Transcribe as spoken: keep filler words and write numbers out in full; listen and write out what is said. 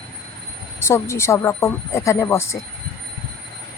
সবজি সব রকম এখানে বসে।